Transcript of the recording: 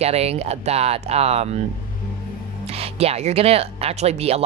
Getting that, yeah, you're gonna actually be a lot.